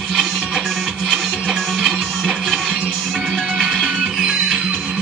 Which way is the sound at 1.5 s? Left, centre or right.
Centre.